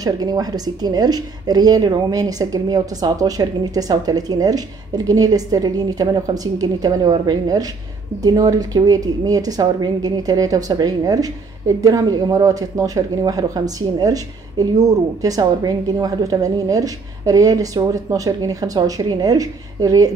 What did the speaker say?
جنيه 61 قرش، الريال العماني سجل 119 جنيه 39 قرش، الجنيه الاسترليني 58 جنيه 48 قرش، الدينار الكويتي 149 جنيه 73 قرش، الدرهم الإماراتي 12 جنيه 51 قرش، اليورو 49 جنيه 81 قرش، الريال السعودي 12 جنيه 25 قرش.